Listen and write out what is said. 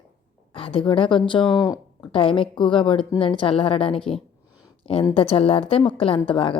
అది కూడా కొంచెం టైం ఎక్కువగా పడుతుందండి చల్లారడానికి. ఎంత చల్లారితే ముక్కలు అంత బాగా.